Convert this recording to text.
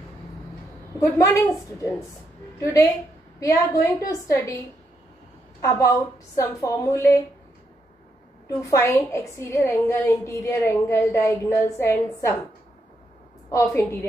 Good morning students. Today we are going to study about some formulae to find exterior angle, interior angle, diagonals and sum of interior.